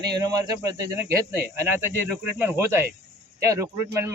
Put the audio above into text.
आणि युनिव्हर्सिटी पद्धतीने घेत नाही. आणि आता जे रिक्रुटमेंट होत आहे त्या रिक्रुटमेंट.